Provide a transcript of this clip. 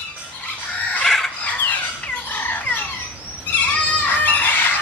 (no speech)